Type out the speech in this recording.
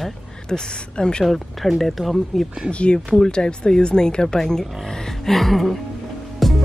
This I am sure ठंड है तो हम ये फूल टाइप्स तो यूज़ नहीं कर पाएंगे।